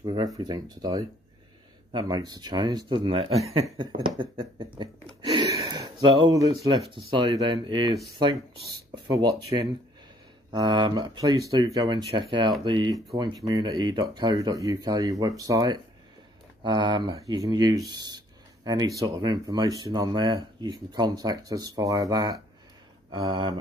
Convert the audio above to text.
With everything today. That makes a change, doesn't it? So all that's left to say then is thanks for watching. Please do go and check out the coincommunity.co.uk website. You can use any sort of information on there. You can contact us via that.